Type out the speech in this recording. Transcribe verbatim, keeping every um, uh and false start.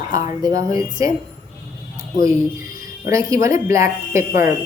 আর দেওয়া হয়েছে ওই ওটা কি বলে, ব্ল্যাক পেপার।